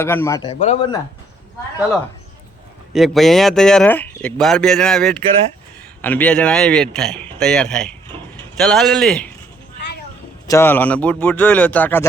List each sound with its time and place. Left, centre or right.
0.0 s a man's voice: centre
2.9 s speech: centre
10.4 s speech: centre